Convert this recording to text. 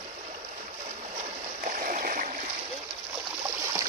(no speech)